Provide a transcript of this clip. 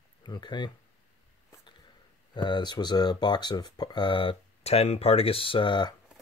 Okay. This was a box of 10 Partagas.